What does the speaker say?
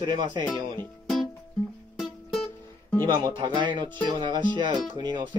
れませんように。今も互いの血を流し合う国の。